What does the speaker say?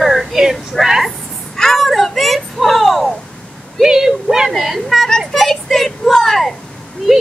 Interests out of its hole. We women have tasted blood. We